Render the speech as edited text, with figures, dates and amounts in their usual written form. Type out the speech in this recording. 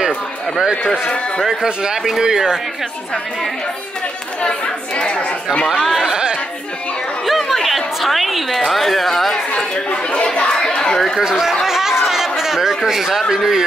Merry Christmas. Merry Christmas. Happy New Year. Merry Christmas. Happy New Year. Come on. You have like a tiny bit. Yeah. Merry Christmas. Merry Christmas. Happy New Year.